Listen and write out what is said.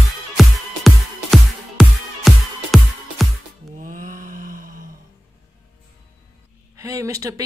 Wow. Hey, Mr.